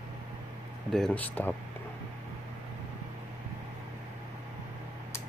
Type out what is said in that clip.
Then stop.